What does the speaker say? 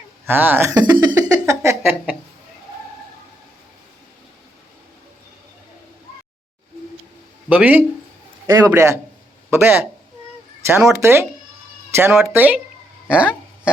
हा. बबी, ए बबड्या, बब्या, छान वाटतंय, छान वाटतंय. हा.